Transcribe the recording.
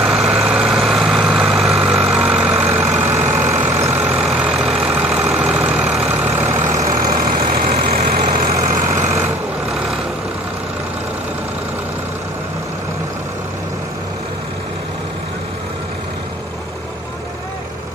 (no speech)